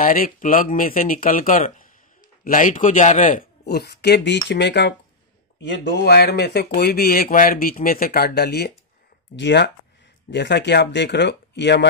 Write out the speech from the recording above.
Direct plug में से निकलकर लाइट को जा रहे हैं, उसके बीच में का ये दो वायर में से कोई भी एक वायर बीच में से काट डालिए। जी हाँ, जैसा कि आप देख रहे हो ये हमारे।